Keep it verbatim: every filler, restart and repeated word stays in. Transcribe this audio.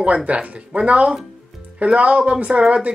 Entrarle. Bueno, hello, vamos a grabar.